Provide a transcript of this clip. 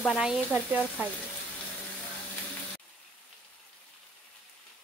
बनाइए घर पे और खाइए।